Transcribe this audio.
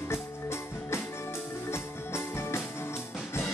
(no speech)